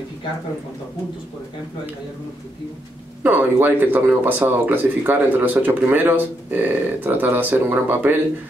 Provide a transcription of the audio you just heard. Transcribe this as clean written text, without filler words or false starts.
Pero en cuanto a puntos, por ejemplo, ¿hay algún objetivo? No, igual que el torneo pasado, clasificar entre los 8 primeros, tratar de hacer un gran papel.